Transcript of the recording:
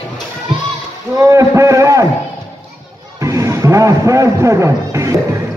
2 for 1. Last 12 seconds.